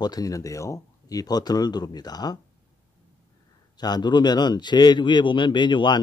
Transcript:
버튼이 있는데요. 이 버튼을 누릅니다. 자, 누르면은 제일 위에 보면 메뉴 1.